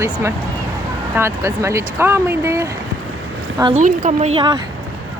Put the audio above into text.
Ми. Татко з малючками йде, а лунька моя.